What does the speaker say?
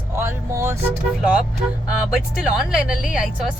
Almost flop, but still ಆನ್ಲೈನಲ್ಲಿ I saw.